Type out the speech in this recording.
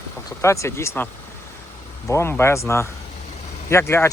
Комплектація дійсно бомбезна. Як для.